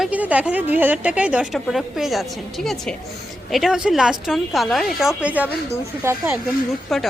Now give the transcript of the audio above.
কিন্তু দেখা যায় 2000 টাকায় 10টা প্রোডাক্ট পেয়ে যাচ্ছেন, ঠিক আছে। এটা হচ্ছে last on colour, এটাও পেয়ে যাবেন 200 টাকা, একদম লুটপাট।